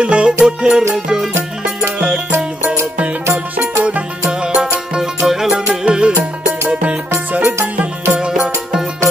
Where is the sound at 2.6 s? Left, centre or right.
Right.